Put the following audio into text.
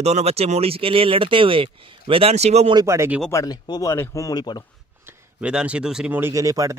दोनों बच्चे मूली के लिए लड़ते हुए, वेदांशी वो मूली पाड़ेगी, वो पाड़ ले, वो वाले वो मूली पाड़ो। वेदांशी दूसरी मूली के लिए पाड़ते।